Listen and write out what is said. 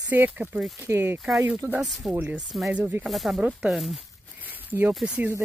Seca porque caiu todas as folhas, mas eu vi que ela tá brotando. E eu preciso